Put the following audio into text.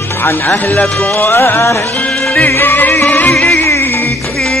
عن أهلك وأهليك.